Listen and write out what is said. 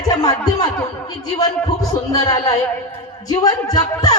माध्यमातून की जीवन खूप सुंदर आलंय, जीवन जगता.